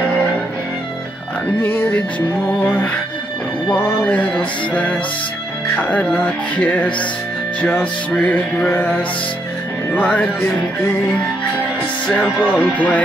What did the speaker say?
I needed you more, but I wanted us less. I'd not kiss, just regress. It might be simple and plain.